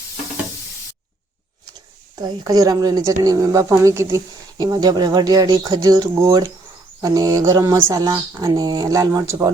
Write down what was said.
તો એ ખજૂર આમલીની ચટણી મેં બાફા મૂકી હતી. એમાં જો આપણે વરિયાળી, ખજૂર, ગોળ અને ગરમ મસાલા અને લાલ મરચું પાવડર.